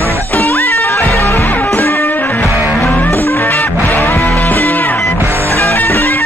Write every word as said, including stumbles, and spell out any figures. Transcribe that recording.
(no speech)